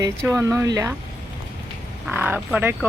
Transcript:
പ്രത്യേകിച്ച് ഒന്നുമില്ല. ആകപ്പാടെ.